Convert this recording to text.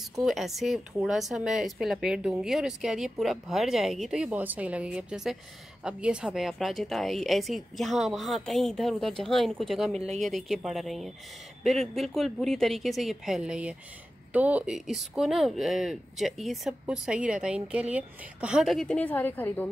इसको ऐसे थोड़ा सा मैं इस पर लपेट दूंगी और इसके बाद ये पूरा भर जाएगी तो ये बहुत सही लगेगी। अब जैसे अब ये सब है, अपराजिता है, ऐसी यहाँ वहाँ कहीं इधर उधर जहाँ इनको जगह मिल रही है देखिए बढ़ रही हैं, बिल्कुल बुरी तरीके से ये फैल रही है। तो इसको ना ये सब कुछ सही रहता है इनके लिए। कहाँ तक इतने सारे खरीदूँ।